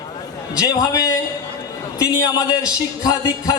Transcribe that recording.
যেভাবে তিনি আমাদের শিক্ষা দীক্ষা।